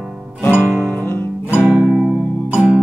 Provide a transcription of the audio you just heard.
But now.